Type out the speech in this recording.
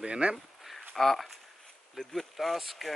Bene, ha le due tasche.